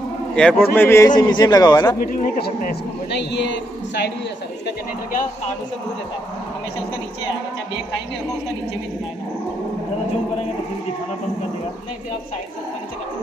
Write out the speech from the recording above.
Airport में भी यही सेम लगा हुआ है ना? मिडिल नहीं कर सकते हैं इसको? नहीं, ये साइड भी है सर। इसका जनरेटर क्या कार्गो से दूर रहता है, हमेशा उसका नीचे आएगा, चाहे बैग कहीं भी रखो उसका नीचे में दिखाएगा। ज़्यादा जूम करेंगे तो फिर दिखाना बंद कर देगा। नहीं, फिर आप साइड से ऊपर नीचे कर।